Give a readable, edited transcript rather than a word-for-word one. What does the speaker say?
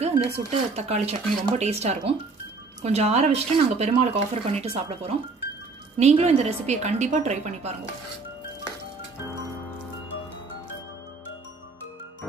இந்த சுட்ட தக்காளி சட்னி ரொம்ப டேஸ்ட்டாக இருக்கும். கொஞ்சம் ஆற வச்சுட்டு நாங்கள் பெருமாளுக்கு ஆஃபர் பண்ணிவிட்டு சாப்பிட போகிறோம். நீங்களும் இந்த ரெசிபியை கண்டிப்பாக ட்ரை பண்ணி பாருங்க.